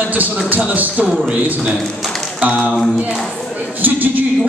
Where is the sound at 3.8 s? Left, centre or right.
Right.